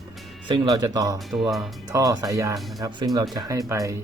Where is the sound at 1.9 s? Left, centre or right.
Centre.